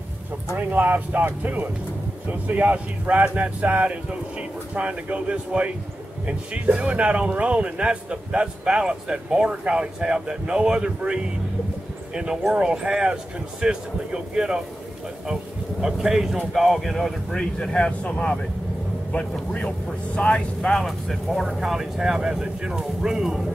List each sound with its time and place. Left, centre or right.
0.6 s speech: right; by 14.6 s centre
15.8 s speech: centre
17.4 s speech: centre
20.2 s speech: centre
20.8 s speech: centre